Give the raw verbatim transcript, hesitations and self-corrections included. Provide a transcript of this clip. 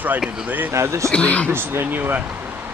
Straight into there. No, this is the this is the newer.